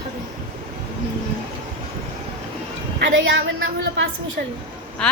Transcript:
আর এই আমের নাম হলো পাঁচমিশালি।